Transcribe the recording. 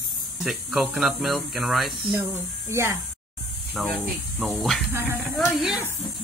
Is it coconut milk and rice? No. Yeah. No. No. Oh, yes.